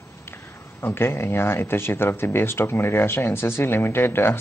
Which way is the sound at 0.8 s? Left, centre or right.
Left.